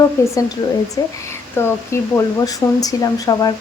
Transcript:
Patient রয়েছে। তো কি বলবো, শুনছিলাম সবার।